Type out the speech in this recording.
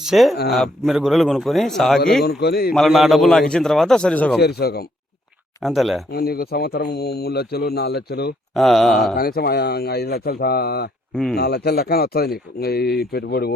మీరు గొర్రెలు కొనుక్కొని సాగి కొనుక్కొని మళ్ళీ నా డబ్బులు నాకు ఇచ్చిన తర్వాత సరి సగం. చేరి సగం. అంతేలే. నీకు సంవత్సరం 3 లక్షలు, 4 లక్షలు, కనీసం 5 లక్షలు, 4 లక్షల లెక్కన వస్తుంది నీకు ఈ పెట్టుబడి.